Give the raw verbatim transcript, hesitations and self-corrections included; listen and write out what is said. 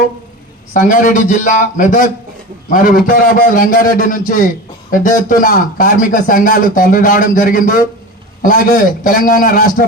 సంగారెడ్డి జిల్లా, మెదక్ మరియు వికారాబాద్, రంగారెడ్డి నుంచి పెద్ద ఎత్తున కార్మిక సంఘాలు తరలి రావడం జరిగింది. అలాగే తెలంగాణ రాష్ట్ర.